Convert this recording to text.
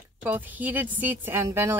Both heated seats and ventilated.